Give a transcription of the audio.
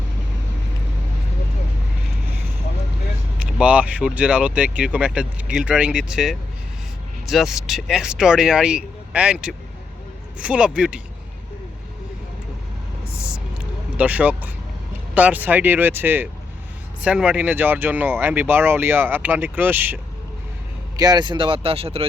বা সূর্যের আলোতে কীরকম একটা গিল্টারিং দিচ্ছে, just extraordinary and full of beauty. দর্শক, তার সাইডে রয়েছে সেন্ট মার্টিনে যাওয়ার জন্য MV Baraulia Atlantic cruise, KR Sindbad, তার সাথে রয়েছে।